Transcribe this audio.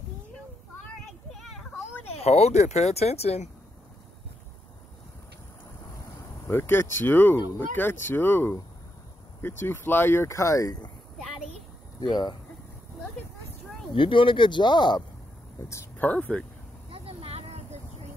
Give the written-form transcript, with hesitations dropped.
Too far, I can't hold it. Hold it, pay attention. Look at you, look at you. Look at you fly your kite. Daddy. Yeah. Look at the string. You're doing a good job. It's perfect. Doesn't matter if the string.